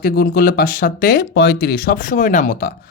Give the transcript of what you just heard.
গুণ করলে 5 7 35, সবসময় নামতা।